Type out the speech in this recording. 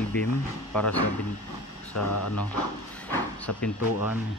Beam para sa pintuan.